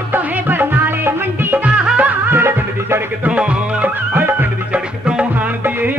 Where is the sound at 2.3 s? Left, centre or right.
Right.